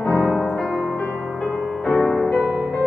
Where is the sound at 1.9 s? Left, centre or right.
Centre.